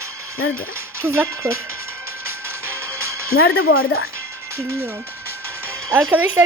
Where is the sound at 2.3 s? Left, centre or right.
Right.